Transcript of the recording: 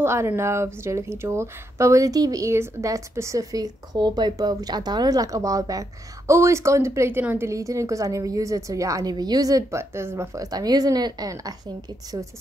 I don't know if it's really feature, but what the TV is that specific wallpaper which I downloaded like a while back. Always contemplating on deleting it because I never use it. So yeah, I never use it, but this is my first time using it and I think it suits.